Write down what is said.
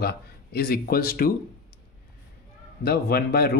Is equals to the 1 by root.